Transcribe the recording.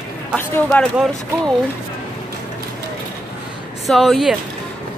I still gotta go to school. So yeah.